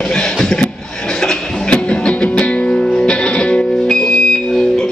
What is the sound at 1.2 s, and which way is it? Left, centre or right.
Music, left.